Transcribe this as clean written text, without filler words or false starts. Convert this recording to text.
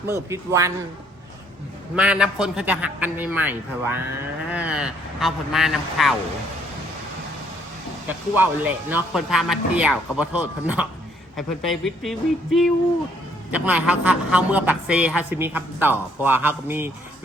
มื้อผิดวัน มานำคนเขาจะฮักกันใหม่ๆ เพราะว่าเฮาเพิ่นมานำเขา ก็คือเว้าแหละเนาะ คนพามาเที่ยวก็บ่โทษเพิ่นเนาะ ให้เพิ่นไปวิดวิววิดวิว จักหน่อยเฮาเมือปากเซ เฮาสิมีคำตอบ เพราะว่าเฮาก็มี